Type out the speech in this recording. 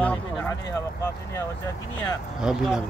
عليها وقاطنها وساكنها. آمين.